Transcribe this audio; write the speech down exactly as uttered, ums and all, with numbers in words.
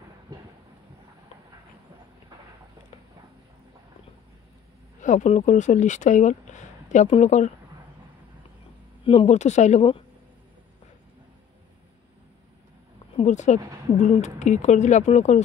আপোনালোকৰ ওচৰত লিষ্টটো আহি গ'ল। এতিয়া আপোনালোকৰ নম্বৰটো চাই ল'ব। নম্বৰটো চাই ব্লুটো ক্লিক কৰি দিলে আপোনালোকৰ।